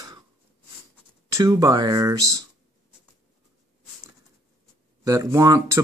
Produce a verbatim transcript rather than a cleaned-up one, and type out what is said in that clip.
Two buyers that want to